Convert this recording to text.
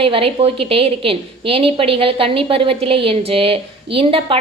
வரை போய்க்கிட்டே இருக்கேன். ஏணிப்படிகள் கன்னி பருவத்திலே என்று இந்த.